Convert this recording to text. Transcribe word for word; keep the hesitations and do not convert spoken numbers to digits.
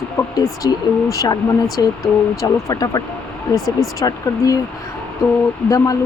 Super tasty એવું શાક બને છે. તો ચાલો, ફટાફટ રેસીપી સ્ટાર્ટ કરી દઈએ. તો દમ આલુ.